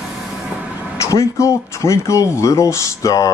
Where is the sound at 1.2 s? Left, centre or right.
Left.